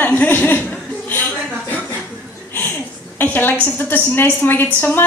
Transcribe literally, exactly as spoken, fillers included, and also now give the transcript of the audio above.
Έχει αλλάξει αυτό το συναίσθημα για τις ομάδες.